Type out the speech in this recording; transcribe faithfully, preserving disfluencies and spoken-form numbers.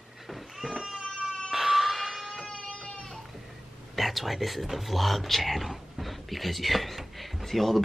That's why this is the vlog channel, because you see all the